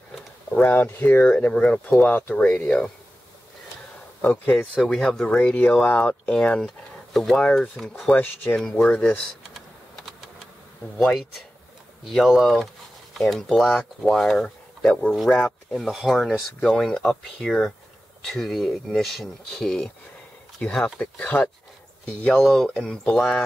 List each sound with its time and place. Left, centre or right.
0.7 s speech: left
4.2 s speech: left
4.8 s speech: centre
8.1 s speech: left
12.0 s speech: centre
14.8 s speech: centre
15.2 s speech: centre
20.6 s speech: centre
22.4 s speech: centre
23.1 s speech: centre